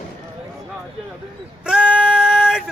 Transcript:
Parade!